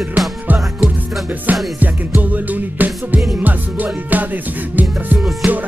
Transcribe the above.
El rap para cortes transversales, ya que en todo el universo bien y mal son dualidades. Mientras unos lloran.